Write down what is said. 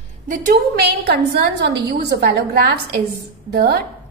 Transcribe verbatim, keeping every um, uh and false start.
The two main concerns on the use of allografts is the